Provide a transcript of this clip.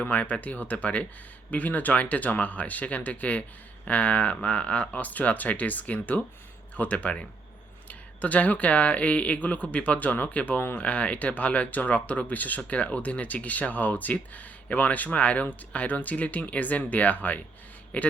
Cardiomyopathy হতে পারে, বিভিন্ন জয়েন্টে জমা হয়, সেখান থেকে অস্টিওআর্থ্রাইটিস কিন্তু হতে পারে। তো যাই হোক, এগুলো খুব বিপজ্জনক এবং এটা ভালো একজন রক্তরোগ বিশেষজ্ঞের অধীনে চিকিৎসা হওয়া উচিত এবং অনেক সময় iron chelating agent দেওয়া হয়। এটা।